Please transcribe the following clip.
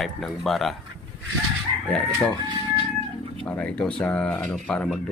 Pipe ng bara. Kaya ito, para ito sa ano, para.